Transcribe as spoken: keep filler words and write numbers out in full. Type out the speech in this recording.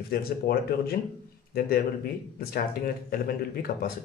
If there is a pole at origin, then there will be the starting element will be capacitor.